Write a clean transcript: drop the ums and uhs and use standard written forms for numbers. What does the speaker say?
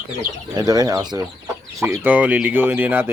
Ay, dire, ah, so, ito, liliguin din natin.